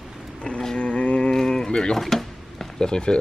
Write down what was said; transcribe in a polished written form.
There we go. Definitely fit.